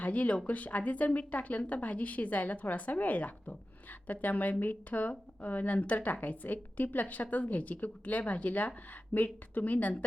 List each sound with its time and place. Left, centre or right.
0.0 s a woman's voice: left